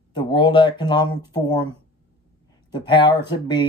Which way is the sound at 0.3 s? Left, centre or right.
Centre.